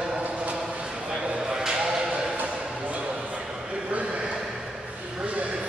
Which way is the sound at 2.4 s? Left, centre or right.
Right.